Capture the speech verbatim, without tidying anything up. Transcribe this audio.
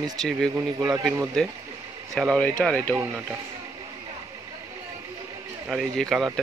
মিষ্টি বেগুনি গোলাপির মধ্যে সালোয়ার এটা, আর এটা ওড়নাটা। আর এই যে কালারটা।